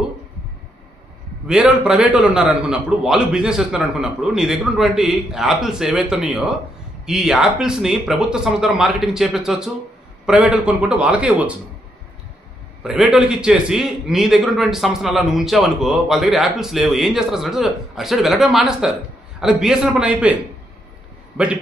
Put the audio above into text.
వేరే వాళ్ళు ప్రైవేట్ వాళ్ళు ఉన్నారు అనుకున్నప్పుడు, వాళ్ళు బిజినెస్ చేస్తున్నారు అనుకున్నప్పుడు, నీ దగ్గర ఉన్నటువంటి యాపిల్స్ ఏవైతే ఉన్నాయో ఈ యాపిల్స్ని ప్రభుత్వ సంస్థ ద్వారా మార్కెటింగ్ చేపించవచ్చు, ప్రైవేట్ వాళ్ళు కొనుక్కుంటే వాళ్ళకే ఇవ్వచ్చు. ప్రైవేట్ వాళ్ళకి ఇచ్చేసి నీ దగ్గర ఉన్నటువంటి సంస్థను అలా నువ్వు ఉంచావనుకో, వాళ్ళ దగ్గర యాపిల్స్ లేవు, ఏం చేస్తారు అసలు? అటు సైడ్ వెళ్ళడమే మానేస్తారు. అలా బిఎస్ఎన్ఎల్ పని అయిపోయింది. బట్.